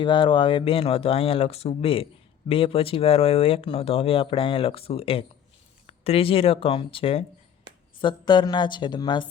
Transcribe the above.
વારો આવે 2નો, તો અહીંયા લખશું 2. 2 પછી વારો આવ્યો 1નો, તો હવે આપણે અહીંયા લખશું 1. ત્રીજી રકમ છે 17ના છેદમાં.